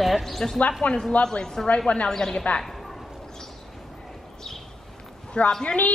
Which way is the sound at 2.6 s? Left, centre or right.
Centre.